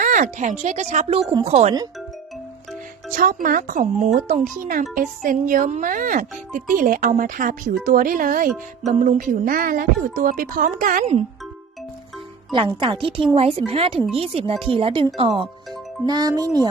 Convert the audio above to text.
าก แถมช่วยกระชับรูขุมขน ชอบมาสก์ของมูสตรงที่น้ำ essence เยอะมาก ติตี้เลยเอามาทาผิวตัวได้เลย บำรุงผิวหน้าและผิวตัวไปพร้อมกัน หลังจากที่ทิ้งไว้ 15-20 นาทีแล้วดึงออก หน้าไม่เหนียว